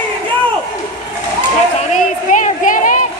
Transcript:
Go! Right Chinese Bear, get it!